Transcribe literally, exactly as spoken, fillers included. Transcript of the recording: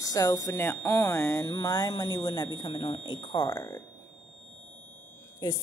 So from now on, my money will not be coming on a card. It's